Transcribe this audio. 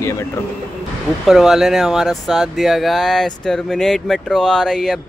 ये मेट्रो। ऊपर वाले ने हमारा साथ दिया guys, terminate metro आ रही है।